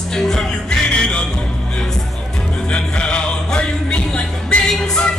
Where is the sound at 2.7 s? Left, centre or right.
Centre.